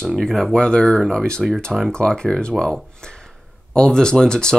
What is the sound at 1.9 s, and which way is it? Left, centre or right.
Speech, centre.